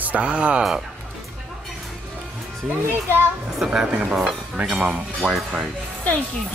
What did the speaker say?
Stop. See? There you go. That's the bad thing about making my wife like. Thank you.